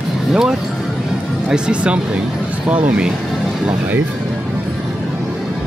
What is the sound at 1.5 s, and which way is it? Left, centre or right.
Speech, centre.